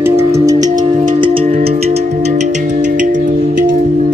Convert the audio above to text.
(no speech)